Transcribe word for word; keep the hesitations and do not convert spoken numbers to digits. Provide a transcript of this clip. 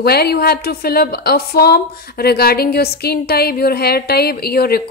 Where you have to fill up a form regarding your skin type, your hair type, your